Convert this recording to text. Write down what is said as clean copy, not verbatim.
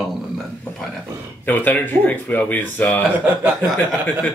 And then the pineapple. Now with energy drinks, we always.